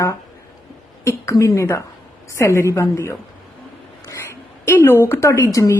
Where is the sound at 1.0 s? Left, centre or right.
Left.